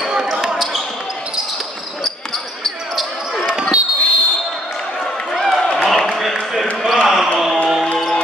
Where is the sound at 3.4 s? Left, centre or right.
Centre.